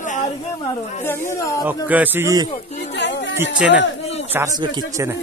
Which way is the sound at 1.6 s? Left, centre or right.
Centre.